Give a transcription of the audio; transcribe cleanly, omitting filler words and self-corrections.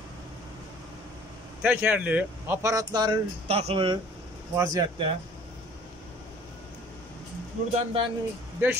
Tekerli, aparatları takılı vaziyette. Buradan ben 5